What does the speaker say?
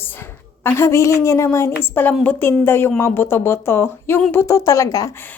Ang habilin niya naman is palambutin daw yung mga buto-buto. Yung buto talaga.